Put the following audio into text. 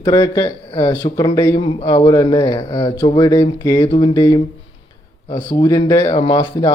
ഇത്രയൊക്കെ ശുക്രന്റെയും അതുപോലെ തന്നെ ചൊവ്വയുടെയും കേതുവിന്റെയും സൂര്യന്റെ മാസത്തിന്റെ.